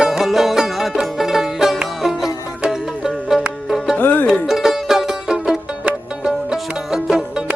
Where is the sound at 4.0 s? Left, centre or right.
Left.